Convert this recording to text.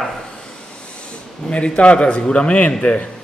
Meritata sicuramente.